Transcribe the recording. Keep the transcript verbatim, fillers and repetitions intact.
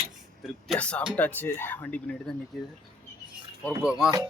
திருப்தியாக சாப்பிட்டாச்சு. வண்டி பின்னாடி தான் நிற்கிது. புறப்படுவோமா?